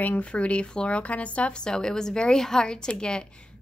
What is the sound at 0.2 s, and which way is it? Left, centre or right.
A woman's voice, left.